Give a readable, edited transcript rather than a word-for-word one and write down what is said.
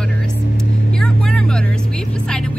Motors. Here at Werner Motors, we've decided we